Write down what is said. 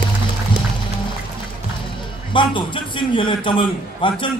Ban tổ chức xin nhiệt liệt chào mừng và trân.